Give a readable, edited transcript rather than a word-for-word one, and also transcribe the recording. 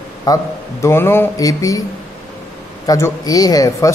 अब दोनों AP का जो A है, फर्स्ट।